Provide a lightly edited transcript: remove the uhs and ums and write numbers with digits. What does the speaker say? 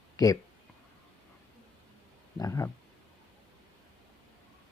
เก็บ นะครับ